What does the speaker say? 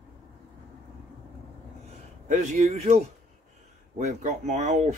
As usual, we've got my old